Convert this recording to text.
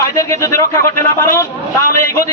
ভাইদেরকে যদি রক্ষা করতে না পারুন, তাহলে এই গতি।